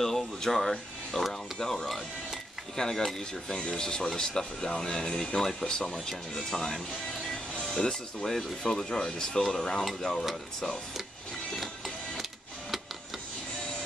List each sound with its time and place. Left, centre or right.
0.0 s speech: centre
3.5 s speech: left